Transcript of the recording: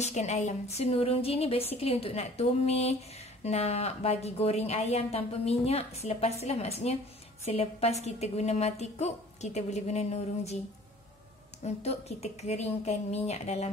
Ayam. So nurungji ni basically untuk nak tumis, nak bagi goreng ayam tanpa minyak. Selepas tu lah, maksudnya selepas kita guna multi cook, kita boleh guna nurungji untuk kita keringkan minyak dalam.